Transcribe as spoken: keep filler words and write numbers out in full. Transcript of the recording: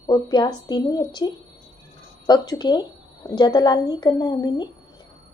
और प्याज तीनों ही अच्छे पक चुके हैं, ज़्यादा लाल नहीं करना है हमें इन्हें।